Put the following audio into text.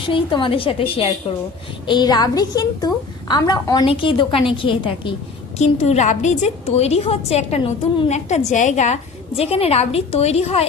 অবশ্যই তোমাদের সাথে শেয়ার করব। এই রাবড়ি কিন্তু আমরা অনেকেই দোকানে খেয়ে থাকি, কিন্তু রাবড়ি যে তৈরি হচ্ছে একটা নতুন একটা জায়গা যেখানে রাবড়ি তৈরি হয়।